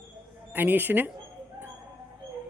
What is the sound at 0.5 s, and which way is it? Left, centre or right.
Speech, right.